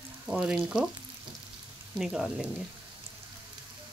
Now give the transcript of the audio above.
और इनको निकाल लेंगे।